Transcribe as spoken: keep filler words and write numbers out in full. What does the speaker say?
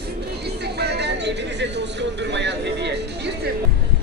İstikbal'den evinize toz kondurmayan hediye. Bir Temmuz.